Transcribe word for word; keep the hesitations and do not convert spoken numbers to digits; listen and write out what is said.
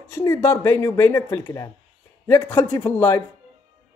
شنو دار بيني وبينك في الكلام؟ ياك دخلتي في ال live.